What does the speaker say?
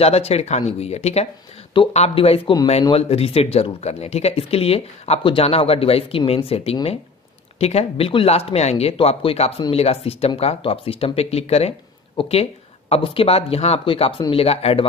ज़्यादा छेड़खानी हुई है, ठीक है, तो आप डिवाइस को मैनुअल रीसेट जरूर कर लें, ठीक है। इसके लिए आपको जाना होगा डिवाइस की मेन सेटिंग में, ठीक है। बिल्कुल लास्ट में आएंगे तो आपको एक ऑप्शन मिलेगा सिस्टम का, तो आप सिस्टम पे क्लिक करें, ओके। अब उसके बाद यहाँ आपको एक ऑप्शन मिलेगा।